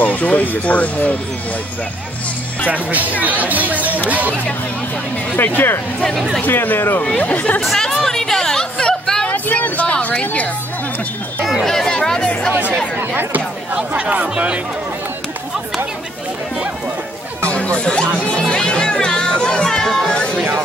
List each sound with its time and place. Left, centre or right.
0.0 s speech: left
2.7 s speech: right
5.3 s speech: left
7.2 s speech: left
7.6 s a sound: centre
9.3 s a sound: left
11.6 s chatter: centre
13.1 s speech: right
13.9 s speech: right
17.4 s music: left; by 20.1 s centre
20.1 s music: left